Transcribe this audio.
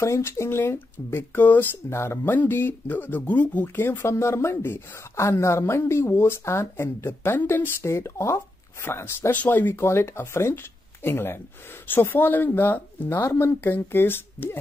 French England? Because Normandy, the group who came from Normandy, and Normandy was an independent state of France. That's why we call it a French England. So following the Norman conquest, the